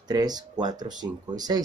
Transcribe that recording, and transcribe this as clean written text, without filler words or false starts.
3, 4, 5 y 6.